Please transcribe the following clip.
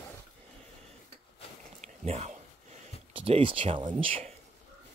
Now, today's challenge.